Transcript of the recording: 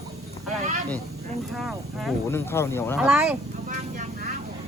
อะไร นี่ นึ่งข้าว โอ้โหนึ่งข้าวเหนียวนะครับ อะไร